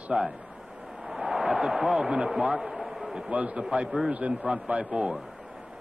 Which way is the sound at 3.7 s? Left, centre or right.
Right.